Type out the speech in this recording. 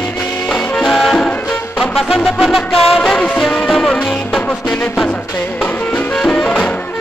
Van pasando por la calle diciendo bonita, pues qué le pasa a usted.